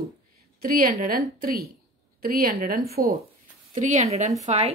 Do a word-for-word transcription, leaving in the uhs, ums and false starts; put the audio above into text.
Three hundred and three, three hundred and four, three hundred and five.